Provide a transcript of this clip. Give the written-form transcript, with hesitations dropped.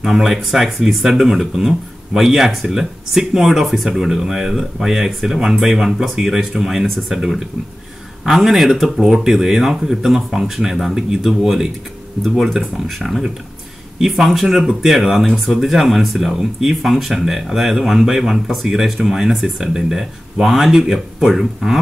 നമ്മൾ X axle ഇസഡും എടുക്കുന്നു, Y axle sigmoid of ഇസഡും എടുക്കുന്നു. അതായത് Y axle 1 by 1 plus e raise to minus ഇസഡും എടുക്കുന്നു. അങ്ങനെ എടുത്ത് പ്ലോട്ട് ചെയ്ത് കഴിഞ്ഞാൽ നമുക്ക് കിട്ടുന്ന ഫംഗ്ഷൻ ഏതാണ്ട് ഇതുപോലെ ഇരിക്കും. ഇതുപോലത്തെ ഒരു ഫംഗ്ഷനാണ് കിട്ടുക. ഈ ഫംഗ്ഷന്റെ പ്രത്യേകത നിങ്ങൾ ശ്രദ്ധിച്ചാൽ മനസ്സിലാകും. ഈ ഫംഗ്ഷന്റെ, അതായത് 1 by 1 plus e raise to minus ഇസഡിന്റെ value എപ്പോഴും ആ